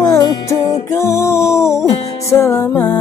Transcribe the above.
Waktuku selama.